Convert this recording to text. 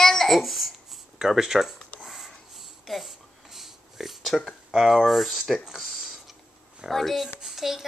Oh, garbage truck. Good. They took our sticks. What did they take?